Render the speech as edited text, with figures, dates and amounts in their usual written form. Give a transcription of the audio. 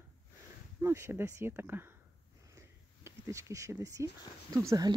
Ну, ще десь є така. Квіточки ще десь є. Тут взагалі.